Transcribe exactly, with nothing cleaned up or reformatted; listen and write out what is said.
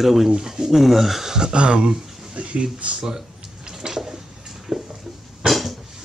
When, when the um, head's like.